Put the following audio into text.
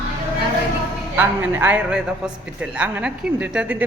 അങ്ങനെ ആയുർവേദ ഹോസ്പിറ്റൽ അങ്ങനെയൊക്കെ ഉണ്ട് കേട്ടോ അതിന്റെ.